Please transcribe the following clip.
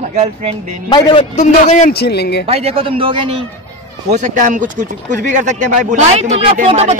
Girlfriend देनी भाई देखो तुम दोगे नहीं हम छीन लेंगे। भाई देखो तुम दोगे नहीं, हो सकता है हम कुछ भी कर सकते हैं भाई। बुलाए तुम्हें भाई तुम लोग फोटो।